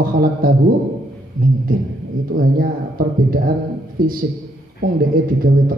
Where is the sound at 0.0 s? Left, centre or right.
Right.